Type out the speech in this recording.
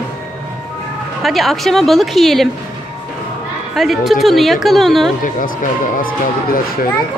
Hadi akşama balık yiyelim. Hadi tut onu, yakala onu. Olacak, az kaldı, az kaldı, biraz şöyle.